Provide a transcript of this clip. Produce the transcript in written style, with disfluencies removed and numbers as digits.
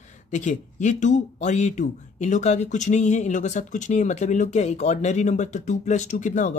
देखिए ये 2 और ये 2, इन लोग का आगे कुछ नहीं है, इन लोग के साथ कुछ नहीं है, मतलब इन लोग क्या है, एक ऑर्डिनरी नंबर, तो 2 + 2 कितना होगा?